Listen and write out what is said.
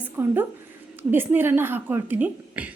ಬಿಸಿನೀರನ್ನು ಹಾಕ್ಕೊಳ್ತೀನಿ.